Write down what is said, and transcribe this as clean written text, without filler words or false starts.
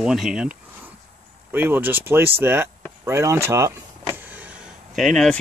One hand. We will just place that right on top. Okay, now if